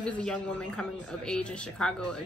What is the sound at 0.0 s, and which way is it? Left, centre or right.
Speech, centre.